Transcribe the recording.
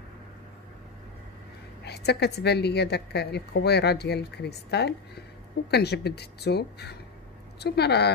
حتى كتبان ليا داك الكويره ديال الكريستال، وكنجبد الثوب. نتوما راه.